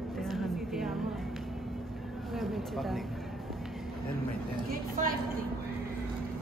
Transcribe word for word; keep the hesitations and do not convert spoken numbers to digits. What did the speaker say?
Te han ti. Gate five.